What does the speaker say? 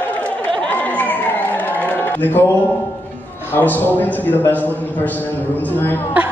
Nicole, I was hoping to be the best looking person in the room tonight.